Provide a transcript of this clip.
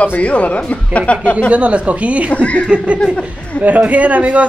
Apellido, ¿verdad? Que yo no lo escogí. Pero bien, amigos.